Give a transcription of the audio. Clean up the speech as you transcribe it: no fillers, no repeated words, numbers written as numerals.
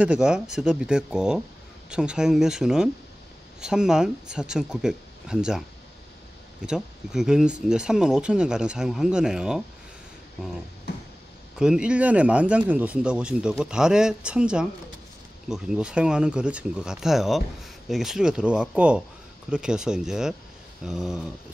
패드가 셋업이 됐고 총 사용 매수는 34,901장, 그죠? 그건 이제 35,000장 가량 사용한 거네요. 근 1년에 10,000장 정도 쓴다고 보시면 되고 달에 1,000장 뭐 그 정도 사용하는 그런 것 같아요. 이게 수리가 들어왔고 그렇게 해서 이제.